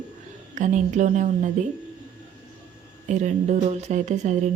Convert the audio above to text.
కానీ ఇంట్లోనే ఉన్నది. ఈ రెండు రోల్స్ అయితే సదిరిన.